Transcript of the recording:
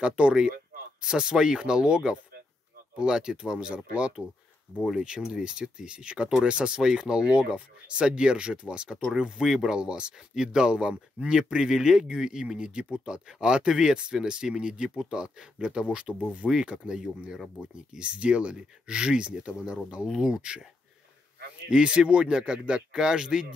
Который со своих налогов платит вам зарплату более чем 200 тысяч, который со своих налогов содержит вас, который выбрал вас и дал вам не привилегию имени депутат, а ответственность имени депутат для того, чтобы вы, как наемные работники, сделали жизнь этого народа лучше. И сегодня, когда каждый